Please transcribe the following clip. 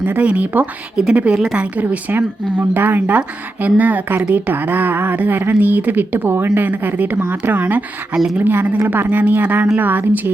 ഇനിയിപ്പോൾ ഇതിന്റെ പേരിൽ തനിക്കൊരു വിഷയം ഉണ്ടാവണ്ട എന്ന് കരുതിയിട്ട്, അത് കാരണം നീ ഇത് വിട്ടു പോകണ്ട എന്ന് കരുതിയിട്ട് മാത്രമാണ്. അല്ലെങ്കിലും ഞാനെന്തെങ്കിലും പറഞ്ഞാൽ നീ അതാണല്ലോ ആദ്യം.